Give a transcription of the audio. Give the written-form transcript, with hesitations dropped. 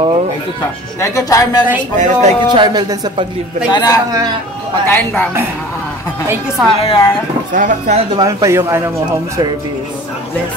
Thank you, Charmel. Thank you. Thank you, Charmel, din sa paglibre. Sana pagkain ba? Thank you sa Sana dumami pa yung ano mo, home service. Bless.